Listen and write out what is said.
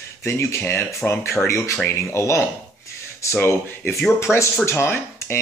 than you can from cardio training alone. So if you're pressed for time